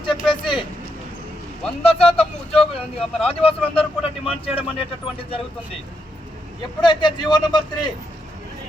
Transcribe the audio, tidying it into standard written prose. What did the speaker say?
చెప్పేసి 100% ఉద్యోగులు, మరి ఆదివాసులందరూ కూడా డిమాండ్ చేయడం అనేటటువంటిది జరుగుతుంది. ఎప్పుడైతే జీవో నెంబర్ 3.